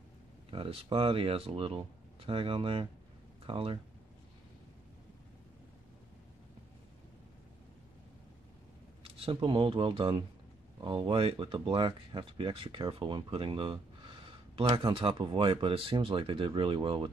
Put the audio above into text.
Got his spot. He has a little tag on there, collar. Simple mold, well done. All white with the black. Have to be extra careful when putting the black on top of white, but it seems like they did really well with